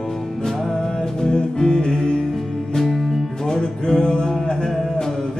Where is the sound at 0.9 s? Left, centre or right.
Centre.